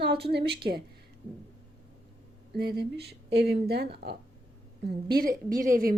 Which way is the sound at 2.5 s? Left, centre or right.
Right.